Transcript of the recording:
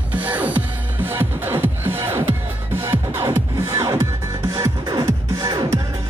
(no speech)